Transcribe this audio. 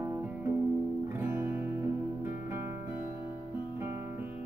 (no speech)